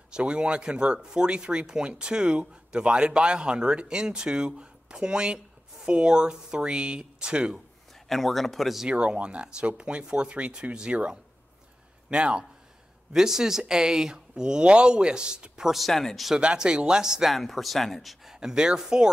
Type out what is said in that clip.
So we want to convert 43.2 divided by 100 into 0.432. And we're going to put a 0 on that. So 0.4320. Now, this is a lowest percentage, so that's a less than percentage. And therefore,